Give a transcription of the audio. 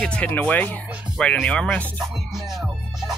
It's hidden away right in the armrest.